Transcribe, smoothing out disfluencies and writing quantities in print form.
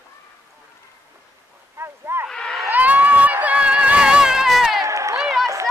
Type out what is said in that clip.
How's that?